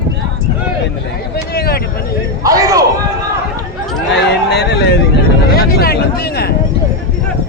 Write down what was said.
5. ఇంకా ఎన్నైనా లేదు ఇంకా.